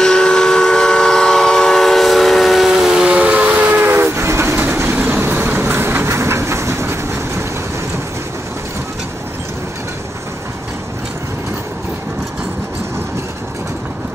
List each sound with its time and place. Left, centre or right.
0.0 s train: centre
2.9 s vehicle: centre
3.4 s train: right
4.9 s vehicle: right
5.2 s train: right